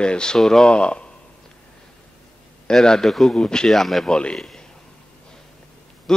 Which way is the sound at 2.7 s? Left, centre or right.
Centre.